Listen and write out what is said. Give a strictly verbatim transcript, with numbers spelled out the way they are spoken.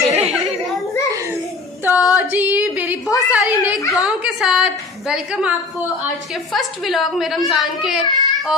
तो जी मेरी बहुत सारी नेक दुआओं के साथ welcome आपको आज के फर्स्ट व्लॉग में रमज़ान के।